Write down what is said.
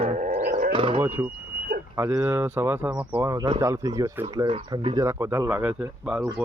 ઊભો છું. આજે સવાર સવારમાં પવન વધારે ચાલુ થઈ ગયો છે, એટલે ઠંડી જરાક વધારે લાગે છે. બહાર ઊભો.